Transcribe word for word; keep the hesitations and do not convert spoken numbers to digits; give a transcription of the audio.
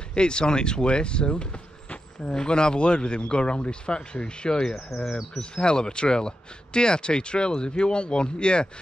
It's on its way soon. Uh, I'm going to have a word with him and go around his factory and show you, because um, hell of a trailer. D R T trailers, if you want one, yeah.